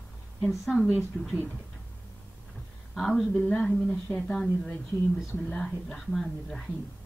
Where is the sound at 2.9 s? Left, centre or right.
Centre.